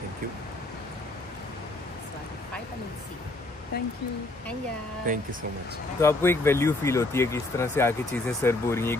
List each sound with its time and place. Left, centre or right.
5.1 s speech: right
5.9 s speech: centre